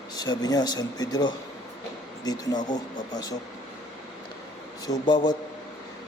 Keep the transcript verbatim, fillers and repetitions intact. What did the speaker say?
Sabi niya, "San Pedro, dito na ako papasok." So bawat